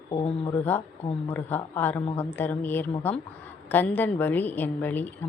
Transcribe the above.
ஓம் முருகா, ஓம் முருகா. ஆறுமுகம் தரும் ஏர்முகம், கந்தன் வழி என் வழி.